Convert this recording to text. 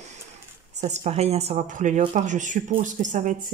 Ça c'est pareil, hein, ça va pour le léopard. Je suppose que ça va être